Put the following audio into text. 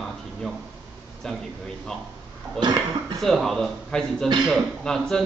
停用，这样也可以哈。我设好了，开始侦测，那侦。